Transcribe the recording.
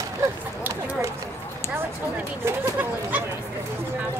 That would totally be noticeable in yours because you don't have.